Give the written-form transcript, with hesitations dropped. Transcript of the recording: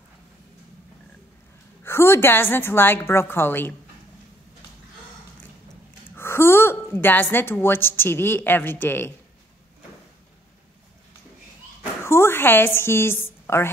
Who doesn't like broccoli? Who doesn't watch TV every day? Who has his or